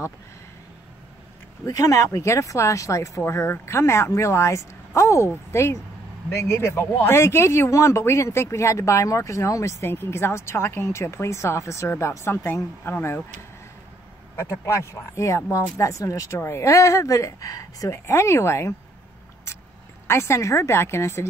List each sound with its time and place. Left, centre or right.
1.7 s speech: left
12.8 s speech: left
14.3 s speech: left
20.1 s speech: left